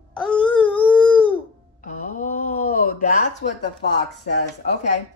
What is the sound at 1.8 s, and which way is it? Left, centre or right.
Music, left.